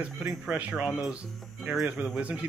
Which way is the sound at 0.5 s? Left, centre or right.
Right.